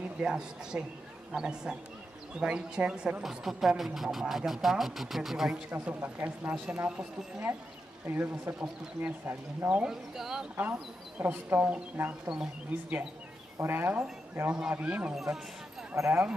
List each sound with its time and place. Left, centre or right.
0.2 s speech: centre
5.7 s speech: centre
8.1 s speech: right
9.8 s speech: centre
10.5 s speech: right
13.6 s speech: right
14.5 s speech: centre
16.0 s speech: right